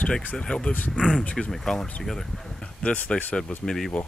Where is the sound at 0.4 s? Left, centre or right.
Left; by 2.4 s centre.